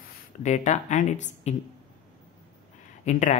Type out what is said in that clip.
data and its interaction.